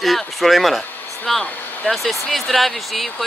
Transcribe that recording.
I Sulejmana. Znam, da se svi zdravi živi.